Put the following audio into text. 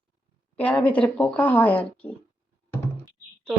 পেয়ারার ভিতরে পোকা হয় আর কি। তো।